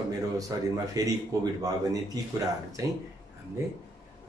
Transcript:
मेरो शरीरमा फेरि कोभिड भयो भने ती कुराहरू चाहिँ हामीले।